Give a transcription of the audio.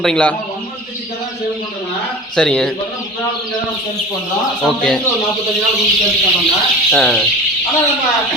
பண்ணுறீங்களா? 1 month chicken தான் sale பண்றோம்னா. சரிங்க. 30 நாள் குஞ்சா தான் நம்ம சேல்ஸ் பண்றோம். ஓகே. ஒரு 45 நாள் குஞ்சு சேல்ஸ் பண்றோம்னா. ஆ. ஆனா நம்ம